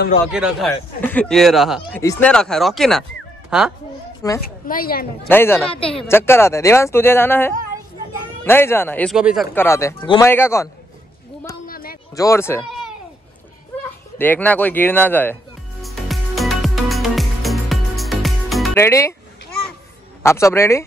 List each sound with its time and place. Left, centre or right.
0.3 s speech: centre
1.8 s speech: centre
4.4 s a woman's voice: left
5.3 s speech: centre
9.6 s speech: centre
11.6 s a sound: left
12.2 s speech: centre
13.8 s speech: centre
15.8 s music: centre
18.8 s speech: centre
20.2 s speech: centre